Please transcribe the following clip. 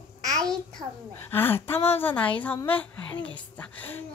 아이 선물. 아, 탐험선 아이 선물? 알겠어.